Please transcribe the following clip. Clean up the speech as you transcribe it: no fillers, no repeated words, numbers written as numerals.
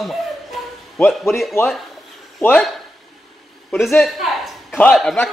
What? What do you, what? What? What is it? Cut. Cut. I'm not.